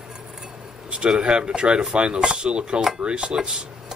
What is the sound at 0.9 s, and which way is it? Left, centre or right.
A man's voice, right.